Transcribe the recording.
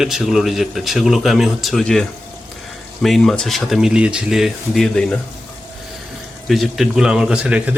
সেগুলো রিজেক্টেড, সেগুলোকে আমি হচ্ছে ওই যে মেইন মাছের সাথে মিলিয়ে ঝিলিয়ে দিয়ে দেই না, রিজেক্টেডগুলো আমার কাছে রেখে দিই।